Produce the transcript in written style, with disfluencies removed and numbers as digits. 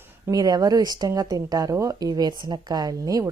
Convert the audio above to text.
మీరెవరు ఇష్టంగా తింటారో ఈ వేరుశనగకాయల్ని.